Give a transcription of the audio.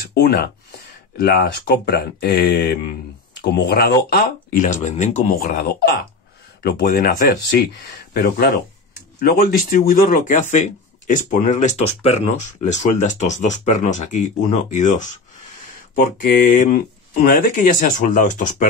Una, las compran como grado A y las venden como grado A. Lo pueden hacer, sí, pero claro, luego el distribuidor lo que hace es ponerle estos pernos, le suelda estos dos pernos aquí, uno y dos. Porque una vez que ya se han soldado estos pernos,